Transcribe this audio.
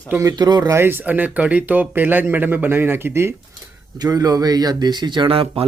તો મિત્રો, રાઈસ અને કઢી તો પહેલાં જ મેડમે બનાવી નાખી હતી. જોઈ લો, હવે અહીંયા દેશી ચણા.